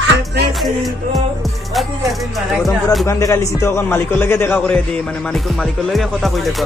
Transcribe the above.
তো প্রথম পুরা দোকান দেখাইলিছি, তো এখন মালিকর লগে দেখা করে দিই, মানে মালিকর লগে কথা কইলে তো।